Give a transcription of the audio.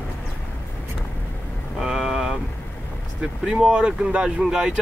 Este prima oară când ajung aici.